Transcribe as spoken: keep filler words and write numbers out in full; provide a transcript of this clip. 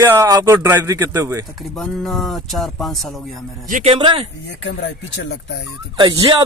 आपको ड्राइवरी करते हुए? तकरीबन चार पाँच साल हो गया मेरे। ये कैमरा है? ये कैमरा है, पीछे लगता है ये तो। ये आप।